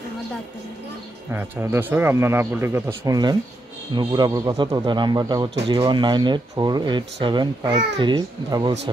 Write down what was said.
আমার দায়িত্ব নেবে। আচ্ছা দর্শক, আপনার আপুটির কথা শুনলেন, নুপুর আপুর কথা। তো তার নাম্বারটা হচ্ছে 01984875377।